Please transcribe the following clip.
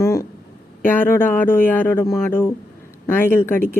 யாரோட ஆடோ யாரோட மாடோ நாய்கள் கடிக்கும்.